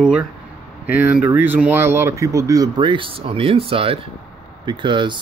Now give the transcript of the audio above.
And the reason why a lot of people do the brace on the inside, because